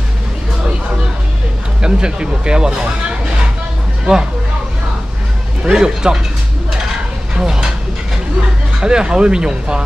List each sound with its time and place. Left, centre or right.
1.8 s speech: right
5.7 s speech: centre
7.4 s a sound: centre
8.8 s speech: centre